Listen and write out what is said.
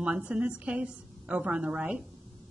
Months in this case, over on the right.